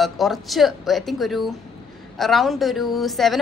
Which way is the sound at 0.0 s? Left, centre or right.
Centre.